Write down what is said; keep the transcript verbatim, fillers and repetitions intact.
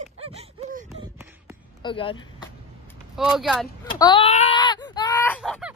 Oh god. Oh god. Ah! Ah!